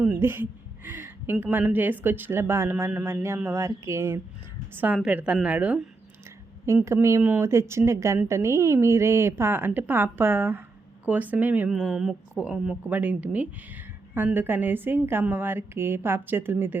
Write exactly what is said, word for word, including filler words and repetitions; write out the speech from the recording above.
ఉంది. ఇంక మనం చేసుకొచ్చిన బాణమన్నం అన్నీ అమ్మవారికి స్వామి పెడుతున్నాడు. ఇంకా మేము తెచ్చిన గంటని మీరే పా అంటే పాప కోసమే మేము మొక్కు మొక్కుబడి ఇంటిమి. అందుకనేసి ఇంకా అమ్మవారికి పాప చేతుల మీద.